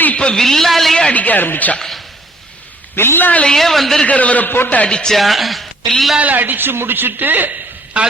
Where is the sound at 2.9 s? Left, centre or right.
Left.